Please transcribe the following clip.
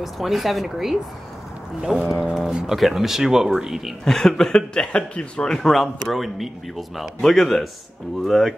It was 27 degrees? Nope. Okay, let me show you what we're eating. But Dad keeps running around throwing meat in people's mouth. Look at this. Look.